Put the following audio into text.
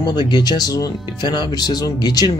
Roma'da geçen sezon fena bir sezon geçirmedi.